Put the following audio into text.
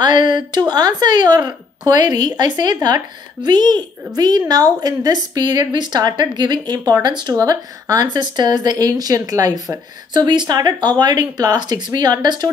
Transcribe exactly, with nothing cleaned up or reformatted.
To answer your query, I say that we we now in this period we started giving importance to our ancestors, the ancient life. So we started avoiding plastics. We understood.